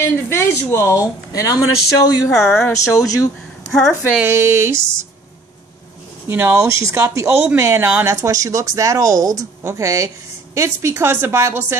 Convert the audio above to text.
Individual, and I'm going to show you her. I showed you her face. You know, she's got the old man on. That's why she looks that old. Okay. It's because the Bible says.